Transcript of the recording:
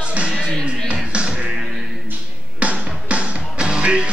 Cheesecake.